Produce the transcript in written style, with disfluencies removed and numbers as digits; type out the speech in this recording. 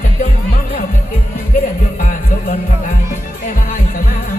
จับจ้องมองแล้วกันกินก็เดินอยู่ป่าสุกหล่นผักลายแต่ว่าไอ้สมา